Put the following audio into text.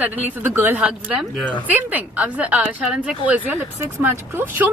Suddenly, so the girl hugs them. Yeah. Same thing. Sharan's like, oh, is your lipstick smudge proof? Show